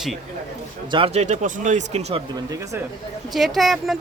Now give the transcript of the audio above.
যার যেটা পছন্দ হয় স্ক্রিনশট দিবেন, ঠিক আছে? যেটাই আপনাদের।